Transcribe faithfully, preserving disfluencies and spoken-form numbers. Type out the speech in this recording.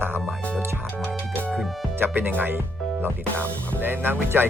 ตาใหม่รสชาติใหม่ที่เกิดขึ้น จะเป็นยังไงลองติดตามดูครับและนักวิจัย